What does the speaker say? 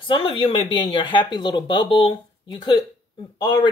Some of you may be in your happy little bubble. You could already